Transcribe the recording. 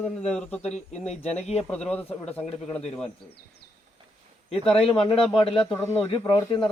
നേതൃത്വത്തിൽ ഇന്ന് ഈ ജനകീയ പ്രതിരോധ ഇവിടെ സംഘടിപ്പിക്കണം തീരുമാനിച്ചത്. ഈ തറയിൽ മണ്ണിടാൻ പാടില്ല, തുടർന്ന് ഒരു പ്രവൃത്തി.